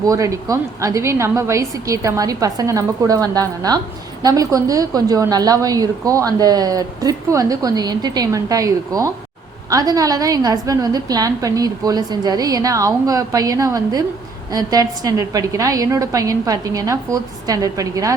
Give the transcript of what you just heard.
போர் அடிக்கும். அதுவே நம்ம வயசுக்கு ஏற்ற மாதிரி பசங்க நம்ம கூட வந்தாங்கன்னா நம்மளுக்கு வந்து கொஞ்சம் நல்லாவும் இருக்கும். அந்த ட்ரிப்பு வந்து கொஞ்சம் என்டர்டெயின்மெண்ட்டாக இருக்கும். அதனால தான் எங்கள் ஹஸ்பண்ட் வந்து பிளான் பண்ணி இது போல் செஞ்சார். ஏன்னா அவங்க பையனை வந்து தேர்ட் ஸ்டாண்டர்ட் படிக்கிறான், என்னோட பையன் பார்த்தீங்கன்னா ஃபோர்த் ஸ்டாண்டர்ட் படிக்கிறான்.